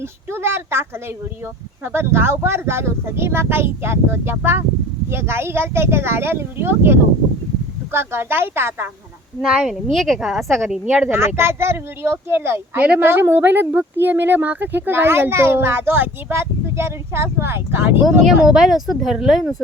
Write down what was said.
इंस्टूलार टाकलंय व्हिडिओ, सबन गावभर झालो, सगळी माका विचारतो जपा हे गाई घालताय त्या गाड्यान व्हिडिओ केलो, तुका गडाईत आता म्हणा. नाही म्हणे, मी एक का असा करीन, याड झालंय का? आता जर व्हिडिओ केलंय मेले माझ्या मोबाईलात बघतीये, मेले माका खेका गाई नाही नाही, घालतो. माझो अजिबात तुझ्यावर विश्वास नाही. गाडी हो, मी मोबाईल असतो धरलंय नुसतं.